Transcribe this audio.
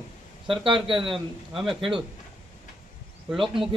સરકાર કે અમે ખેડૂત લોકમુખી.